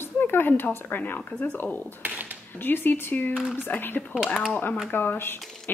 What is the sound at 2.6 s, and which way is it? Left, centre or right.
A woman's voice, left.